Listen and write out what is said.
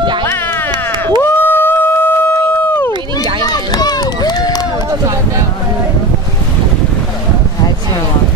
Wow. Woo! Raining diamonds.